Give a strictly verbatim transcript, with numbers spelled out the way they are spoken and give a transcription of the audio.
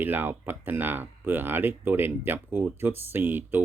ลาวพัฒนาเพื่อหาเลขตัวเด่นจับคู่ชุด สี่ ตัว